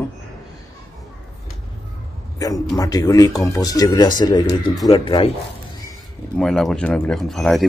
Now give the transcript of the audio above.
কারণ মাটিগুলি কম্পোস্ট যেগুলি আছে এগুলো একদম পুরো ড্রাই, ময়লা আবর্জনাগুলো এখন ফালাই দিব।